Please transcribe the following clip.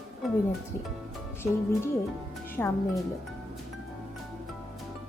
অভিনেত্রী। সেই ভিডিওই সামনে এলো।